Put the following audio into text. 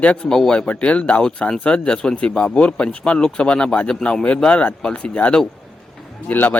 અધ્યક્ષ બાબુભાઈ પટેલ, દાહોદ સાંસદ જસવંતસિંહ ભાભોર, પંચમહાલ લોકસભાના ભાજપના ઉમેદવાર રાજપાલસિંહ જાદવ, જિલ્લા.